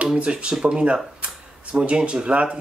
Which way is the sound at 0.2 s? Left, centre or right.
Right.